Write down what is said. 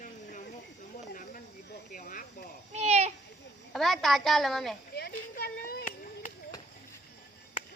น้ำมนต์นะมันสิบ่เกี่ยวหักบ่ มี เอาแม่ตาจ้าแล้วมาแม่ เดี๋ยวดิ้งกันเลย